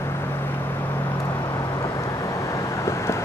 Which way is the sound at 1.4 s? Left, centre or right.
Left.